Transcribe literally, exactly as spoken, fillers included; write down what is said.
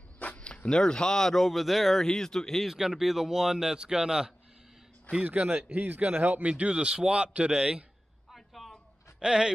And there's Hod over there. He's the, he's gonna be the one that's gonna he's gonna he's gonna help me do the swap today. Hi, Tom. Hey, hey.